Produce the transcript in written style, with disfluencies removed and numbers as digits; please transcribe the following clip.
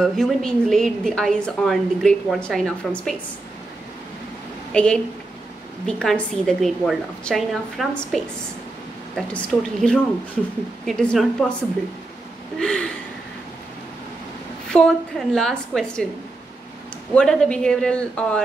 Human beings laid the eyes on the Great Wall of China from space. Again, we can't see the Great Wall of China from space. That is totally wrong. It is not possible. Fourth and last question. What are the behavioral or